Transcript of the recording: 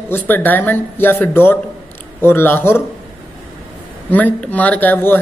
उस पर डायमंड या फिर डॉट और लाहौर मिंट मार्क है वो।